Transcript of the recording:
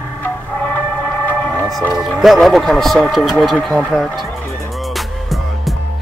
That level kind of sucked. It was way too compact.